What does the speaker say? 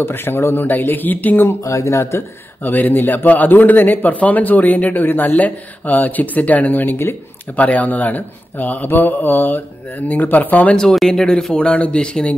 പ്രശ്നങ്ങളോ ഒന്നും ഉണ്ടായില്ല. ഹീറ്റിങ്ങും ഇതിനകത്ത് വരുന്നില്ല. അപ്പോൾ അതുകൊണ്ട് തന്നെ പെർഫോമൻസ് ഓറിയന്റഡ് ഒരു നല്ല ചിപ്സെറ്റ് ആണെന്ന് വേണമെങ്കിൽ പറയാവുന്നതാണ്. അപ്പോൾ നിങ്ങൾ പെർഫോമൻസ് ഓറിയന്റഡ് ഒരു ഫോണാണ് ഉദ്ദേശിക്കുന്നതെങ്കിൽ.